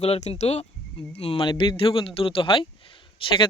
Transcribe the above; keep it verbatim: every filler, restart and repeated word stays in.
কিন্তু মানে বৃদ্ধিও কিন্তু দ্রুত হয়। সেক্ষেত্রে।